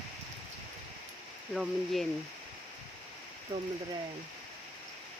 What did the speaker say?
ลมมันเย็น ลมมันแรง